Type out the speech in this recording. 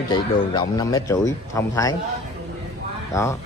Chị, đường rộng 5,5 m, thông thoáng. Đó.